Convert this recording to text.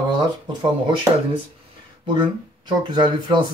Merhabalar, mutfağıma hoş geldiniz. Bugün çok güzel bir Fransız